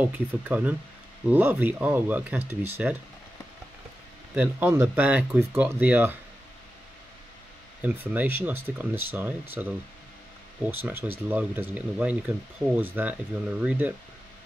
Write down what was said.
Bulky for Conan. Lovely artwork, has to be said. Then on the back we've got the information. I'll stick it on this side so the Awesome Actiontoys logo doesn't get in the way, and you can pause that if you want to read it.